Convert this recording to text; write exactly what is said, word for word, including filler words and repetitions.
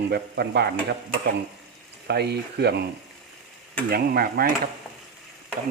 แบบบ้านๆนี่ครับบ่ต้องใส่เครื่อง อหยังมากมายครับ